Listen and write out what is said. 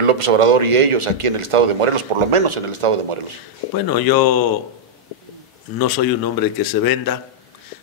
López Obrador y ellos aquí en el estado de Morelos, por lo menos en el estado de Morelos? Bueno, yo no soy un hombre que se venda.